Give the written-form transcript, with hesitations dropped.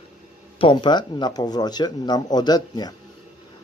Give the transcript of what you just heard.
Pompę na powrocie nam odetnie.